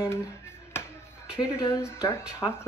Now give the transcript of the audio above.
And Trader Joe's dark chocolate.